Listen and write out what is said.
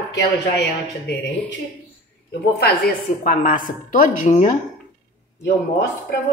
Porque ela já é antiaderente. Eu vou fazer assim com a massa todinha e eu mostro pra